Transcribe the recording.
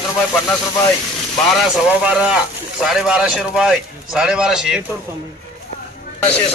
रुपये, 50 रुपये, 12, 12.25, 1250 रुपये, 1250, 1.